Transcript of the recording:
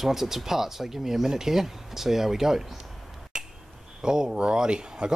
Once it's apart, so give me a minute here, see how we go. Alrighty, I got